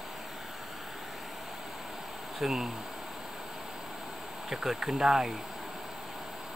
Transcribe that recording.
ซึ่ง จะเกิดขึ้นได้